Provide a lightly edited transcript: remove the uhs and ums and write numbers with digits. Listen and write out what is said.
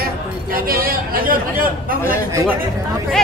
Oke, lanjut, lanjut. Dua.